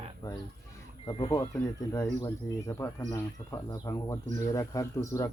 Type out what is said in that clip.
ไป สัพพะเคราะห์เสนียดจัญไร วิวัญชัยเย สัพพะธนัง สัพพะลาภัง ภวันตุเม รักขันตุ สุรัก